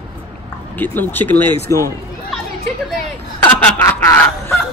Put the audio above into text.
Get them chicken legs going. Chicken legs.